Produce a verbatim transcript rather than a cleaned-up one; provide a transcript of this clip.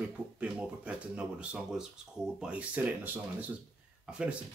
Being more prepared to know what the song was, was called, but he said it in the song, and this was, I think this is.